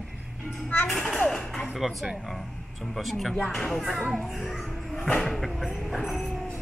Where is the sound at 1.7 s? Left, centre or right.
Centre.